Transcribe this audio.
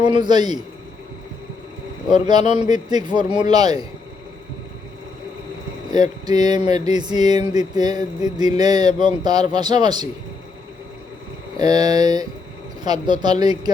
অনুযায়ী অর্গানন ভিত্তিক ফর্মুলায় একটি মেডিসিন দিলে এবং তার পাশাপাশি খাদ্য তালিকা।